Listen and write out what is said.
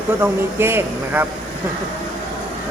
ก็ต้องมีแจ้งนะครับ